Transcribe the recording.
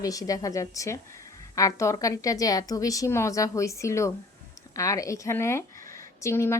বেশি দেখা যাচ্ছে। আর তরকারিটা যে এত বেশি মজা হয়েছিল। আর এখানে চিংড়ি মাছ।